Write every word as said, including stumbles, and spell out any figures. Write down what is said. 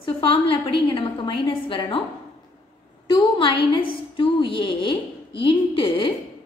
So formula படி இங்கே நமக்கு மைனஸ் வரணும். Two minus two a into.